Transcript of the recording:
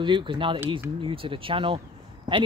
Luke, because now that he's new to the channel.